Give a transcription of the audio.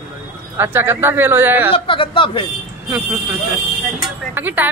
अच्छा, गद्दा फेल हो जाएगा। डनलप का गद्दा फेल। टाइम।